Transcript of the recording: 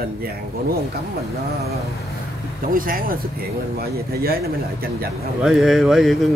Nền vàng của núi Ông Cấm mình nó chói sáng, nó xuất hiện lên, bởi vì thế giới nó mới lại tranh giành không? Bởi vì.